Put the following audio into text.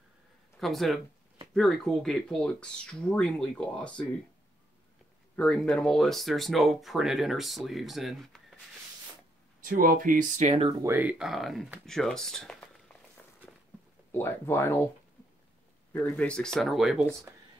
Comes in a very cool gatefold, extremely glossy, very minimalist. There's no printed inner sleeves, and 2 LP standard weight on just black vinyl. Very basic center labels.